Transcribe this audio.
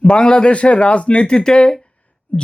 বাংলাদেশের রাজনীতিতে।